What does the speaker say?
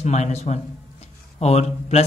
-1 और प्लस।